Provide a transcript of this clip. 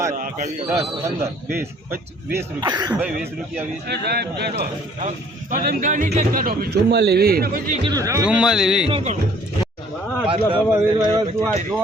5, 10, 15, 20, 25, 20 રૂપિયા ભાઈ, 20 રૂપિયા, 20. 44 20, 44 20.